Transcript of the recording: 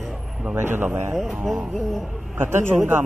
6万就6万。哎，搿搭均价。